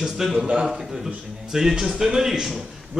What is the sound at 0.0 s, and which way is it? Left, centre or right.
A man's voice, centre.